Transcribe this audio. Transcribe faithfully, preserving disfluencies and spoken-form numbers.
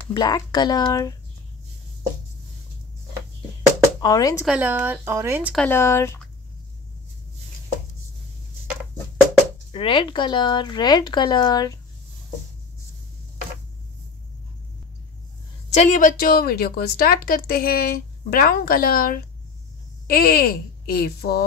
Black colour, orange colour, orange colour, red colour, red colour. चलिए बच्चों, video को start करते हैं। Brown colour, A, A for.